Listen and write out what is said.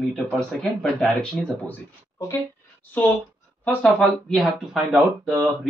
Meter per second, but direction is opposite. Okay, so first of all we have to find out the